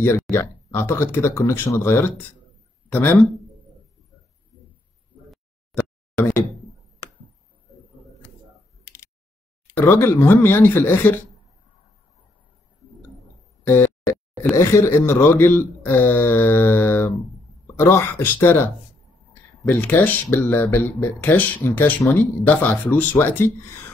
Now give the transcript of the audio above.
يرجع. أعتقد كده ال connection اتغيرت. تمام. الراجل مهم يعني في الآخر، ان الراجل راح اشترى بال cash، بال cash، in cash money، دفع الفلوس وقتي.